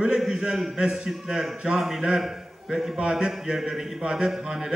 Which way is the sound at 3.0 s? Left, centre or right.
Centre.